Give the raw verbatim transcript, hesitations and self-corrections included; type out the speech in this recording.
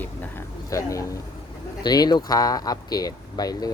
นะฮะตัวนี้ ตัวนี้ลูกค้าอัปเกรดใบเลื่อน